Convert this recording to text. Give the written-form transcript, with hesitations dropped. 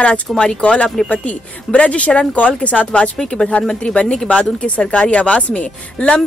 राजकुमारी कौल अपने पति ब्रजशरण कौल के साथ वाजपेयी के प्रधानमंत्री बनने के बाद उनके सरकारी आवास में लंबे